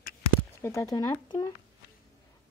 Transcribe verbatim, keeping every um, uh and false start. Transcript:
Aspettate un attimo.